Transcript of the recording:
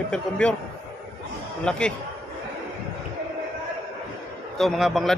Reefer conveyor. Ang laki. Ito mga Bangladesh.